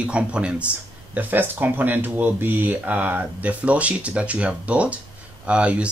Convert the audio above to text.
Components. The first component will be the Flowsheet that you have built.